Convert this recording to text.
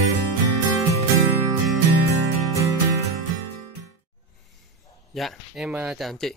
Dạ, em chào anh chị.